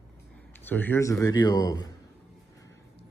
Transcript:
So here's a video of